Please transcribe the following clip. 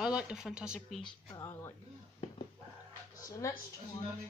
I like the Fantastic Beasts, but I like. So let's try.